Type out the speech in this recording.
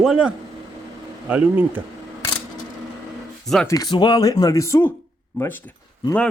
Вуаля! Алюмінька. Зафіксували на вісу. Бачите? На